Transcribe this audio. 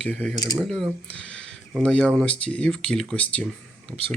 Гейгера Мюллера в наявності і в кількості. Абсолютно.